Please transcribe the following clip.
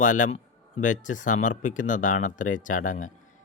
വലം വെച്ച് സമർപ്പിക്കുന്നതാണത്രേ ചടങ്ങ്.